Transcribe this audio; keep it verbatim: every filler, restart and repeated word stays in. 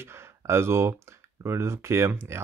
Also, okay, ja.